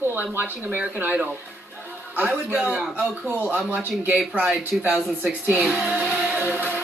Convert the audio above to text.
Cool, I'm watching American Idol. I would go, oh, cool, I'm watching Gay Pride 2016.